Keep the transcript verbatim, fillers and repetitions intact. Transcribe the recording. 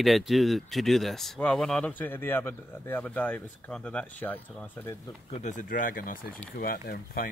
To do to do this? Well, when I looked at it the other the other day, it was kind of that shape, and I said it looked good as a dragon. I said you should go out there and paint.